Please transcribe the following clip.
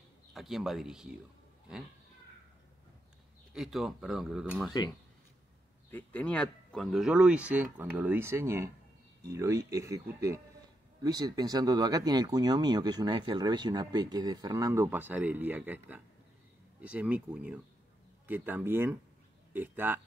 ¿A quién va dirigido? Esto, perdón que lo tomo así. Sí. Tenía, cuando yo lo hice, cuando lo diseñé y lo ejecuté, lo hice pensando, acá tiene el cuño mío, que es una F al revés y una P, que es de Fernando Passarelli, acá está. Ese es mi cuño, que también está.